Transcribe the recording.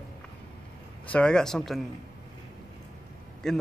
Sorry, I got something in